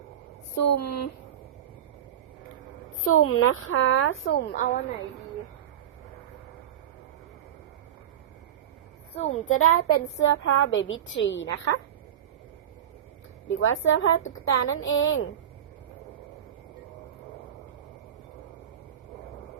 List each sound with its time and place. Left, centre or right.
0.5 s speech: left
3.0 s a woman's voice: left
9.1 s a child's voice: left
9.6 s a woman's voice: left
13.5 s a woman's voice: left